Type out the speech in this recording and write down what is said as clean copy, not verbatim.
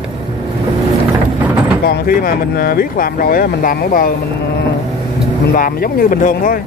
Còn khi mà mình biết làm rồi á, mình làm ở bờ mình làm giống như bình thường thôi.